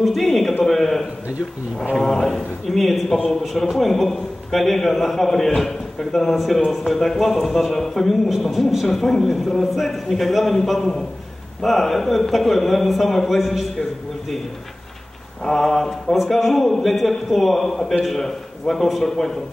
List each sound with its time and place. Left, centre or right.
0.0 s a man's voice: centre
0.7 s a sound: centre
2.0 s speech: centre
15.4 s mantra: centre
16.2 s speech: centre